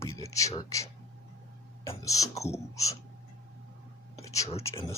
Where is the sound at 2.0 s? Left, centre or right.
Centre.